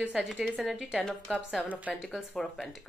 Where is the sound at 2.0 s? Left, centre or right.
Centre.